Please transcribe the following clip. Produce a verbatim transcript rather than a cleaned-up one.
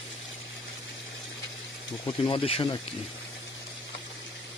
Vou continuar deixando aqui.